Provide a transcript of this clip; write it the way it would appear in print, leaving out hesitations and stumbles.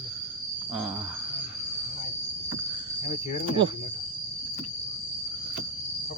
ആ. ഞാൻ ചേർന്ന് കേട്ടോ.